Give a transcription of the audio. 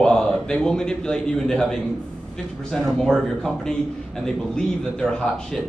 They will manipulate you into having 50% or more of your company, and they believe that they're hot shit.